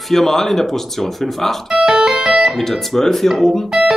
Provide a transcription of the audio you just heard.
Viermal in der Position 5, 8, mit der 12 hier oben.